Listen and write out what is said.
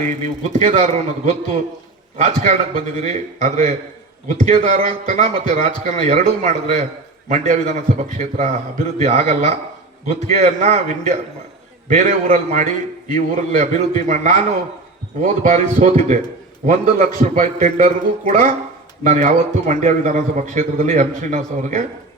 ನೀವು ಗುತ್ತಿಗೆದಾರರು ಅನ್ನೋದು ಗೊತ್ತು, ರಾಜಕಾರಣಕ್ಕೆ ಬಂದಿದ್ದೀರಿ. ಆದರೆ ಗುತ್ತಿಗೆದಾರತನ ಮತ್ತು ರಾಜಕಾರಣ ಎರಡೂ ಮಾಡಿದ್ರೆ ಮಂಡ್ಯ ವಿಧಾನಸಭಾ ಕ್ಷೇತ್ರ ಅಭಿವೃದ್ಧಿ ಆಗಲ್ಲ. ಗುತ್ತಿಗೆಯನ್ನ ಇಂಡಿಯಾ ಬೇರೆ ಊರಲ್ಲಿ ಮಾಡಿ ಈ ಊರಲ್ಲಿ ಅಭಿವೃದ್ಧಿ ಮಾಡಿ. ನಾನು ಹೋದ ಬಾರಿ ಸೋತಿದ್ದೆ. 1 ಲಕ್ಷ ರೂಪಾಯಿ ಟೆಂಡರ್ಗೂ ಕೂಡ ನಾನು ಯಾವತ್ತೂ ಮಂಡ್ಯ ವಿಧಾನಸಭಾ ಕ್ಷೇತ್ರದಲ್ಲಿ ಎಂ ಶ್ರೀನಿವಾಸ್ ಅವ್ರಿಗೆ.